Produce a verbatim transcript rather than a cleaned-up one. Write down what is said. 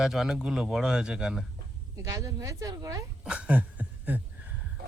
গাছ অনেকগুলো বড় হয়েছে কানে। গাজর হয়েছে ওর গোড়ায়।